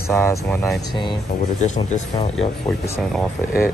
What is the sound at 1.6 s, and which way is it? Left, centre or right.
Speech, left.